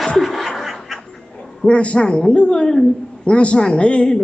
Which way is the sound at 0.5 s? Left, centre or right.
Centre.